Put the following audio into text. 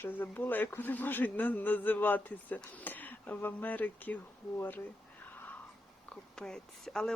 Вже забула, як вони можуть називатися в Америці гори. Капець. Але